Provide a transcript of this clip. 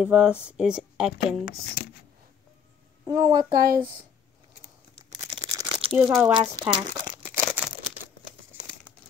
Us is Ekans. You know what, guys? Here's our last pack.